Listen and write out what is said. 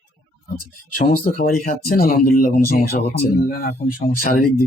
আচ্ছা, সমস্ত খাবারই খাচ্ছেন, আলহামদুলিল্লাহ কোনো সমস্যা হচ্ছে না? আলহামদুলিল্লাহ, না, কোনো সমস্যা। শারীরিক দিক।